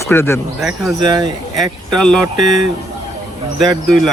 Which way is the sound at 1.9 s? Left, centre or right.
Centre.